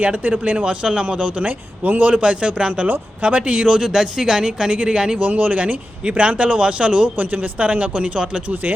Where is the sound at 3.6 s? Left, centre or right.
Centre.